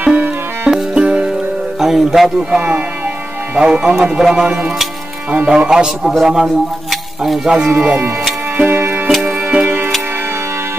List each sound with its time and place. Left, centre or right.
0.0 s music: right
0.7 s music: centre
1.8 s a man's voice: centre
2.5 s a man's voice: right
4.5 s music: right
5.6 s a man's voice: centre
6.9 s cutlery: centre
7.5 s a man's voice: centre
7.8 s speech: right
8.5 s music: right
9.2 s music: right